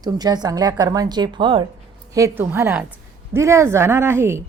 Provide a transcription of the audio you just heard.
तुमच्या चांगल्या कर्मांचे फळ हे तुम्हालाच दिल्या जाणार आहे.